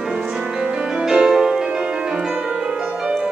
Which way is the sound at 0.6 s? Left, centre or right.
Centre.